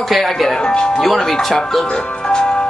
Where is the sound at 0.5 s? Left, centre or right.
Centre.